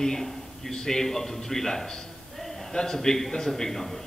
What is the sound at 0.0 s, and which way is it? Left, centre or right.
A man's voice, centre.